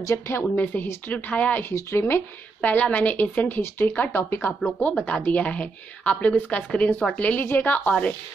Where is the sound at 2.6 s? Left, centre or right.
Left.